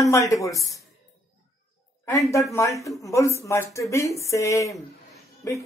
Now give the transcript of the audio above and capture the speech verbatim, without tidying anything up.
Multiples, and that multiples must be same.